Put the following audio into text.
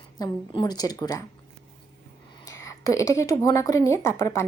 মরিচের গুঁড়া। তো এটাকে একটু ভোনা করে নিয়ে তারপরে পানি।